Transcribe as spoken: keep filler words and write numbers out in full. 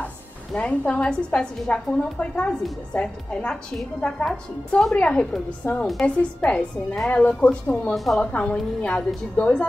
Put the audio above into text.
Né? Então essa espécie de jacu não foi trazida, certo? É nativo da Caatinga. Sobre a reprodução, essa espécie, né, ela costuma colocar uma ninhada de dois a